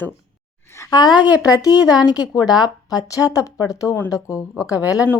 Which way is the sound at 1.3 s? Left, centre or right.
Centre.